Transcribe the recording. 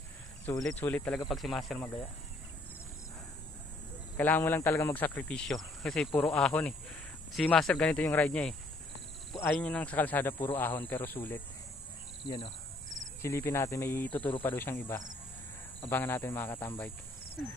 Sulit, sulit talaga pag si Master magaya. Kailangan mo lang talaga magsakripisyo kasi puro ahon eh. Si Master ganito yung ride niya eh. Ayaw niya nang sa kalsada puro ahon pero sulit. Yan oh. Silipin natin, may tuturo pa daw siyang iba. Abangan natin mga katambay.